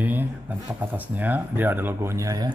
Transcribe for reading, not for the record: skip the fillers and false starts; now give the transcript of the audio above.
Ini tampak atasnya, dia ada logonya ya.